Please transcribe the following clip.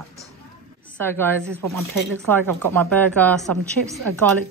So guys, this is what my plate looks like. I've got my burger, some chips, a garlic